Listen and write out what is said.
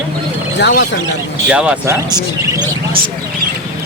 Javas అంటారు. జావాసా?